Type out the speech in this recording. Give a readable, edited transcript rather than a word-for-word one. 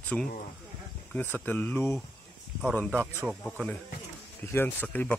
Chung satel lu a rawn dak chhuak bawk a ni. Tihian sakei bak.